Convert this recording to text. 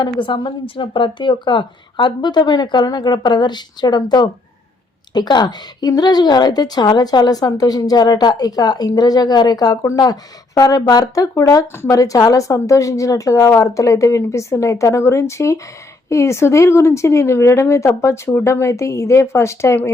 తనకు సంబంధించిన ప్రతి ఒక్క అద్భుతమైన కళను అక్కడ ప్రదర్శించడంతో ఇక ఇంద్రజ గారు అయితే చాలా చాలా సంతోషించారట. ఇక ఇంద్రజ గారే కాకుండా వారి భర్త కూడా మరి చాలా సంతోషించినట్లుగా వార్తలు అయితే వినిపిస్తున్నాయి. తన గురించి, ఈ సుధీర్ గురించి నేను వినడమే తప్ప చూడడం అయితే ఇదే ఫస్ట్ టైం.